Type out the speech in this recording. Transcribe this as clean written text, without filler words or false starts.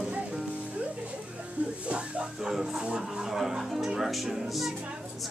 The four directions. It's